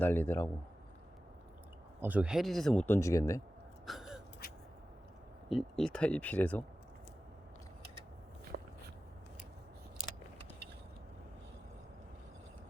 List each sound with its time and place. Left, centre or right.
0.0 s a man's voice: centre
2.0 s speech: centre
3.8 s gasp: centre
5.5 s speech: centre
8.5 s walk: right